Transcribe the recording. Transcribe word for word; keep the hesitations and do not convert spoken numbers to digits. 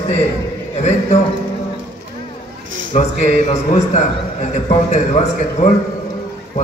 Este evento, los que nos gusta el deporte del básquetbol.